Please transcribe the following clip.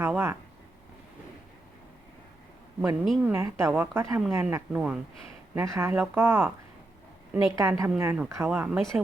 เขาอะ เหมือนนิ่งนะ แต่ว่าก็ทำงานหนักหน่วงนะคะ แล้วก็ ในการทำงานของเขาอะไม่ใช่